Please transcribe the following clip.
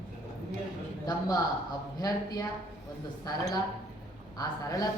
ನಮ್ಮ ಅಭ್ಯರ್ಥಿಯ ಒಂದು ಸರಳ, ಆ ಸರಳ.